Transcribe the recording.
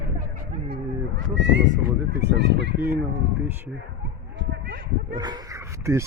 І просто насолодитися спокійно в тиші. В тиші.